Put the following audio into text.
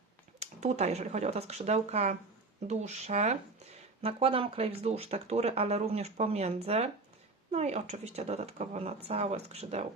Tutaj, jeżeli chodzi o te skrzydełka dłuższe, nakładam klej wzdłuż tektury, ale również pomiędzy. No i oczywiście dodatkowo na całe skrzydełko.